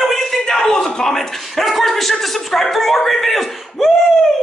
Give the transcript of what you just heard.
What you think down below in the comments. And of course, be sure to subscribe for more great videos. Woo!